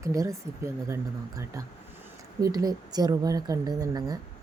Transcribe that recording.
ഇതിന്റെ റെസിപ്പി ഒന്ന് കണ്ടു നോക്കാം കേട്ടോ. വീട്ടിൽ ചെറുപഴമൊക്കെ ഉണ്ടെന്നുണ്ടെങ്കിൽ.